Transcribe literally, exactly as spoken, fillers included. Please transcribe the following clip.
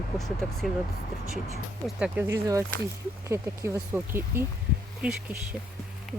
Що так сильно стрічить. Ось так я зрізала ці гілки такі високі і трішки ще.